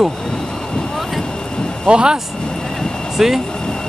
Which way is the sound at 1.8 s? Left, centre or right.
Right.